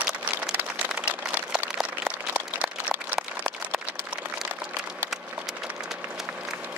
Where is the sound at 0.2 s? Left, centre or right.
Centre.